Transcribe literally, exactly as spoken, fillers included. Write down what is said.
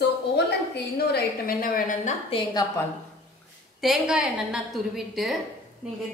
So ஓலனுக்கு இன்னொரு item என்ன வேணும்னா தேங்காய் பால். தேங்காயை நல்லா துருவிட்டு நீங்கள்.